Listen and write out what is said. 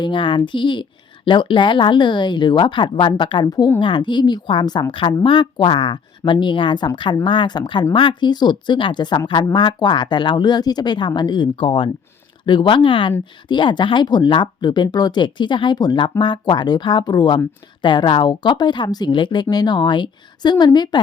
งานที่แล้วและละเลยหรือว่าผัดวันประกันพรุ่งงานที่มีความสำคัญมากกว่า มันมีงานสำคัญมากสำคัญมากที่สุด ซึ่งอาจจะสำคัญมากกว่า แต่เราเลือกที่จะไปทำอันอื่นก่อน หรือว่างานที่อาจจะให้ผลลัพธ์ หรือเป็นโปรเจกต์ที่จะให้ผลลัพธ์มากกว่าโดยภาพรวม แต่เราก็ไปทำสิ่งเล็กๆน้อยๆซึ่งมันไม่แปล